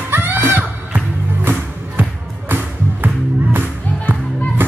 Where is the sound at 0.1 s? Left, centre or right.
Right.